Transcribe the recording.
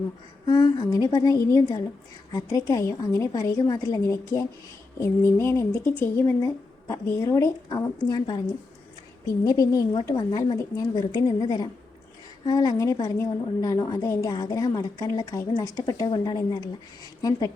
ആ, അങ്ങനെ പറഞ്ഞാൽ ഇനിയും തള്ളും. അത്രയ്ക്കായോ? അങ്ങനെ പറയുക മാത്രമല്ല, നിന്നെ ഞാൻ എന്തൊക്കെ ചെയ്യുമെന്ന് വീറോടെ ഞാൻ പറഞ്ഞു. പിന്നെ പിന്നെ ഇങ്ങോട്ട് വന്നാൽ മതി, ഞാൻ വെറുതെ നിന്ന് തരാം. അവൾ അങ്ങനെ പറഞ്ഞതുകൊണ്ടാണോ അതോ എന്റെ ആഗ്രഹം അടക്കാനുള്ള കഴിവ് നഷ്ടപ്പെട്ടത് കൊണ്ടാണോ എന്നറിയില്ല, ഞാൻ.